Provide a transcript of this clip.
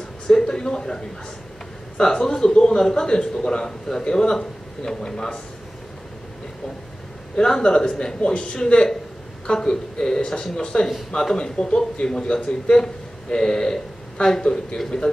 作成というのを選びます。さあ、そうするとどうなるかというのをちょっとご覧いただければなというふうに思います。選んだらですね、もう一瞬で各写真の下に、頭にフォトっていう文字がついて、タイトルっていうメタ。